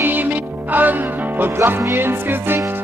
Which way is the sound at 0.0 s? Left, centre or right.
Right.